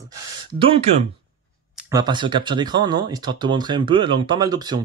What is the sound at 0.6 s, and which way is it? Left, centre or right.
Speech, centre.